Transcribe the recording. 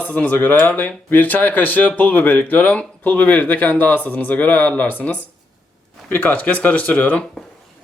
Tadınıza göre ayarlayın. Bir çay kaşığı pul biber ekliyorum. Pul biberi de kendi ağız tadınıza göre ayarlarsınız. Birkaç kez karıştırıyorum.